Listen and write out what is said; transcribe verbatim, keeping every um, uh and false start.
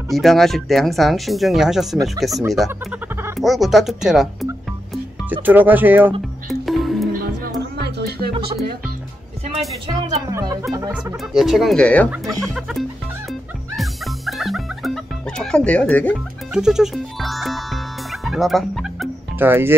입양하실 때 항상 신중히 하셨으면 좋겠습니다. 어이구, 따뜻해라. 이제 들어가세요. 음, 마지막으로 한 마리 더 시도해보실래요? 세 마리 중에 최강자 한 명 남아있습니다. 얘 최강자예요? 네. 어, 착한데요, 되게? 쭈쭈쭈. 일로 와봐. 자, 이제.